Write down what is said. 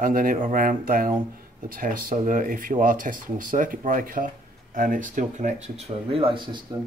And then it will ramp down the test so that if you are testing a circuit breaker and it's still connected to a relay system,